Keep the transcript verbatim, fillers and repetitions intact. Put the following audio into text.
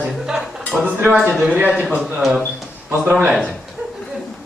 Подозревайте, доверяйте, поз- э, поздравляйте.